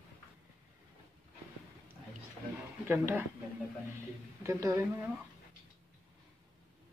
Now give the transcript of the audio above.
Ayos talaga. Ganda. Ganda pa ng TV. Ganda rin ng ano.